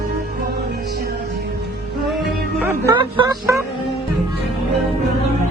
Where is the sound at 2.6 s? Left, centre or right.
Centre.